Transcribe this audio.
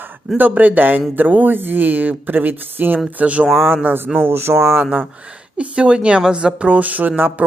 Добрий день, друзі! Привіт всім! Це Жоанна, знову Жоанна. І сьогодні я вас запрошую на